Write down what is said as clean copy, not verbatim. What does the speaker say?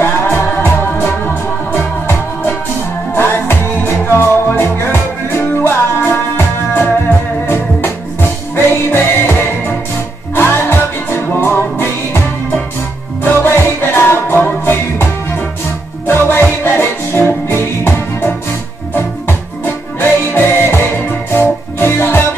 I see it all in your blue eyes. Baby, I love you to want me the way that I want you, the way that it should be. Baby, you love.